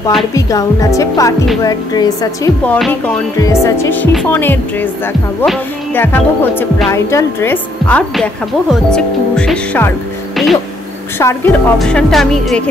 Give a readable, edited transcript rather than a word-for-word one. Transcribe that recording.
Barbie gown আছে, party wear dress আছে, body কন ড্রেস আছে, শিফনের ড্রেস দেখাবো হচ্ছে ব্রাইডাল ড্রেস, আর দেখাবো হচ্ছে পুরুষের শার্ট। এই শার্টের অপশানটা আমি রেখে